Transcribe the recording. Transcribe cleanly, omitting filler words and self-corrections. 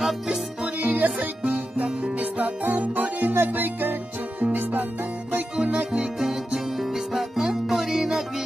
Apis purillasaykita, nispaqa purinakuykachu, nispaqa maykunakuykachu, nispaqa purinakuy.